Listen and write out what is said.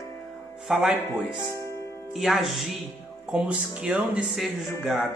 Falai, pois, e agi como os que hão de ser julgados.